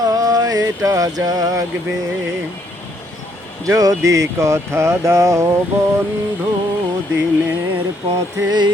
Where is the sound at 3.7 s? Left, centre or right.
Right.